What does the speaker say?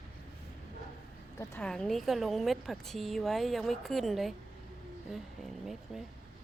กระถางนี้ก็ลงเม็ดผักชีไว้ยังไม่ขึ้นเลย เห็นเม็ดไหม?